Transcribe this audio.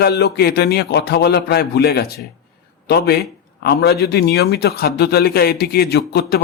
লোকে এটা নিয়ে কথা বলা প্রায় ভুলে গেছে। তবে আমরা যদি নিয়মিত খাদ্য তালিকায় এটিকে যোগ করতে